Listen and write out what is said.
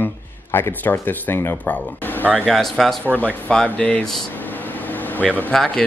I could start this thing no problem. All right guys, fast forward like 5 days. We have a package.